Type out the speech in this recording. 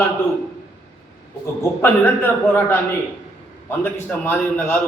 అంటూ ఒక గొప్ప నిరంతర పోరాటాన్ని మందకృష్ణ మాదిగన్న గారు.